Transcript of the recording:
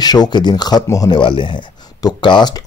Show के दिन खत्म होने वाले हैं तो कास्ट।